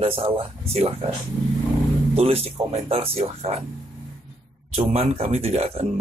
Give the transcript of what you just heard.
Salah, silahkan. Tulis di komentar, silahkan. Cuman kami tidak akan.